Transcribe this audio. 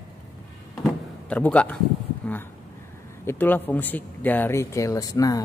Terbuka. Nah, itulah fungsi dari keyless. Nah,